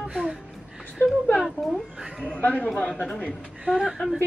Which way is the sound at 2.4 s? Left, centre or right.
Left.